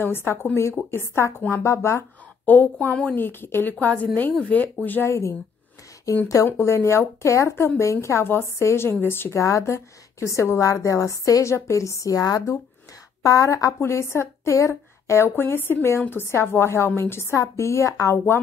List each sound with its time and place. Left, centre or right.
0.0 s a woman's voice: left
2.4 s a woman's voice: left
3.8 s speech: left
5.0 s a woman's voice: left
6.4 s a woman's voice: left
9.4 s a woman's voice: left
13.2 s a woman's voice: left
13.7 s a woman's voice: left